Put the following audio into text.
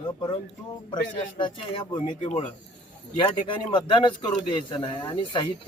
परंतु प्रशासनाच्या या भूमिकेमुळं या ठिकाणी मतदानच करू द्यायचं नाही आणि साहित्य.